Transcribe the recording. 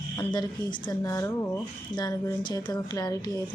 అందరికీ ఇస్తున్నారు. దాని గురించి అయితే ఒక క్లారిటీ అయితే.